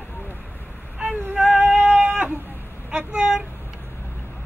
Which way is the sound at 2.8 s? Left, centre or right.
Right.